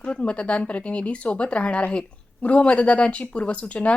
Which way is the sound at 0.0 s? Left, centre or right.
Left.